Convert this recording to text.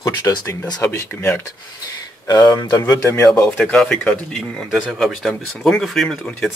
Rutscht das Ding, das habe ich gemerkt. Dann wird der mir aber auf der Grafikkarte liegen und deshalb habe ich da ein bisschen rumgefriemelt und jetzt